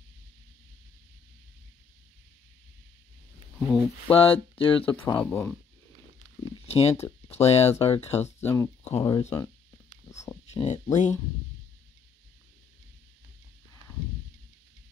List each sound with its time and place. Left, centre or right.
3.5 s speech: centre
4.1 s speech: centre
4.8 s speech: centre
6.7 s speech: centre
8.2 s speech: centre